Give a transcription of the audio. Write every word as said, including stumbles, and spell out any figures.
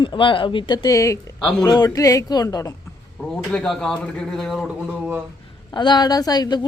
മുറ്റത്തേക്ക് ആ മൂലക്ക്. റോട്ടിലേക്ക് കൊണ്ടുപോകണം. റോട്ടിലേക്ക് ആ കാറിനെടുക്കേണ്ടി റോഡ് കൊണ്ടുപോവുക. അതാടെ സൈഡിൽ.